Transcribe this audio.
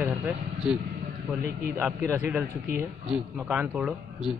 घर पे जी। बोले कि आपकी रस्सी डल चुकी है जी। मकान तोड़ो जी।